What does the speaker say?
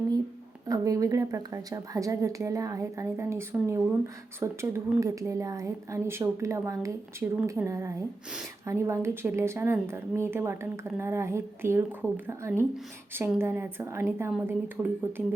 मी वेगवेगळ्या प्रकारच्या भाज्या घेतलेल्या आहेत आणि त्या निसून निवडून स्वच्छ धुवून घेतलेल्या आहेत आणि शेवटीला वांगे चिरून घेणार आहे. आणि वांगे चिरल्याच्या नंतर मी इथे वाटण करणार आहे तीळ, खोबरं आणि शेंगदाण्याचं आणि त्यामध्ये मी थोडी कोथिंबीर.